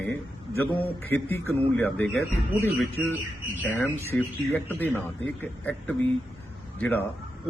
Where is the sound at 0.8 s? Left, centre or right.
Centre.